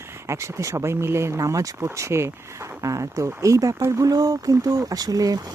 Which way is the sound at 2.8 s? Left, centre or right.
Right.